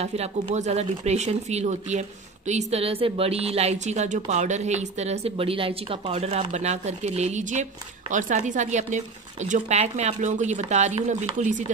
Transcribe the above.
या फिर आपको बहुत ज़्यादा डिप्रेशन फील होती है, तो इस तरह से बड़ी इलायची का जो पाउडर है, इस तरह से बड़ी इलायची का पाउडर आप बना करके ले लीजिए। और साथ ही साथ ये अपने जो पैक मैं आप लोगों को ये बता रही हूँ ना, बिल्कुल इसी तरह।